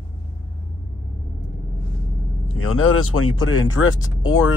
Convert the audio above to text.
You'll notice when you put it in drift or